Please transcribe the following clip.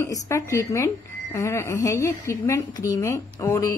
Spa treatment है, ये treatment cream है और।